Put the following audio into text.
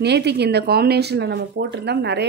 நேற்றுக்கு இந்த காம்பினேஷனில் நம்ம போட்டிருந்தோம். நிறைய.